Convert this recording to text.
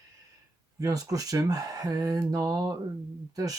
W związku z czym, no, też.